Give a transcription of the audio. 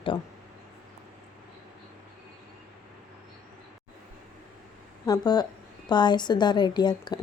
കേട്ടോ. അപ്പോൾ പായസം ഇതാ റെഡിയാക്കുക.